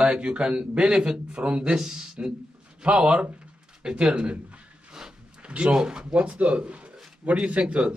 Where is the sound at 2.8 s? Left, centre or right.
Right.